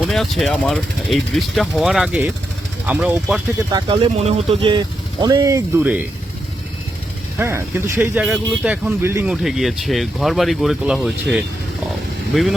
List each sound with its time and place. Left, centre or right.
0.1 s speech: centre
3.7 s speech: centre
7.3 s speech: centre